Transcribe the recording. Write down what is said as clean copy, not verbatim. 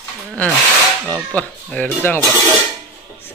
அப்பா எடுத்துட்டாங்கப்பா.